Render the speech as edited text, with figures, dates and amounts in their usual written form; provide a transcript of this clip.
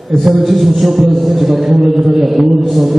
Excelentíssimo senhor presidente da Câmara de Vereadores,